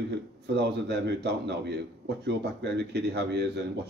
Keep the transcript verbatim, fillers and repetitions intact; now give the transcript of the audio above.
For those of them who don't know you, what's your background with Kiddie Harriers and what's